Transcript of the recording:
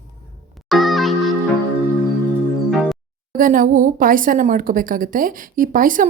ಇವಾಗ ನಾವು ಪಾಯಸನ ಮಾಡ್ಕೋಬೇಕಾಗುತ್ತೆ. ಈ ಪಾಯಸ.